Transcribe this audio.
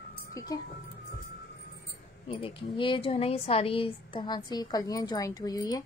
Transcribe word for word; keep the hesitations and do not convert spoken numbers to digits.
ठीक है। ये देखिए, ये जो है ना ये सारी इस तरह से ये कलियां जॉइंट हुई हुई है।